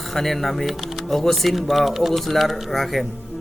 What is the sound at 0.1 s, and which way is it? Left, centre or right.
A man's voice, centre.